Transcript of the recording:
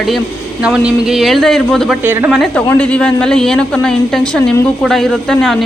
ನಾವು ನಿಮಗೆ ಹೇಳ್ದೇ ಇರ್ಬೋದು, ಬಟ್ ಎರಡು ಮನೆ ತೊಗೊಂಡಿದ್ದೀವಿ ಅಂದಮೇಲೆ ಏನಕ್ಕನ್ನೋ ಇಂಟೆನ್ಷನ್ ನಿಮಗೂ ಕೂಡ ಇರುತ್ತೆ. ನಾವು.